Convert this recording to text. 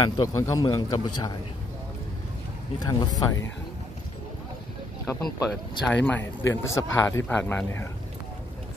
ตรวจคนเข้าเมืองกัมพูชา นี่ทางรถไฟ เขาเพิ่งเปิดใช้ใหม่เดือนพฤษภาที่ผ่านมาเนี่ยฮะ